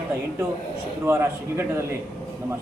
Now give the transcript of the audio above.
8 ಶುಕ್ರವಾರ ಶಿಡ್ಲಘಟ್ಟದಲ್ಲಿ ನಮ್ಮ.